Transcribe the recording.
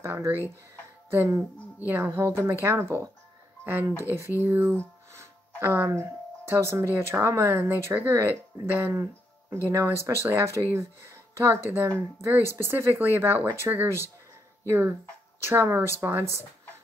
Boundary, then, you know, hold them accountable. And if you tell somebody a trauma and they trigger it, then, you know, especially after you've talked to them very specifically about what triggers your trauma response,